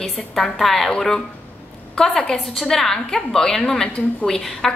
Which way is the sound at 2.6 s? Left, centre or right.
Centre.